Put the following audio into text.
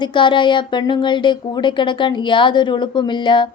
ക്കാരായ പെണ്ണുങ്ങളുടെ കൂടെ കിടക്കാൻ യാതൊരു ഉളുപ്പുമില്ല.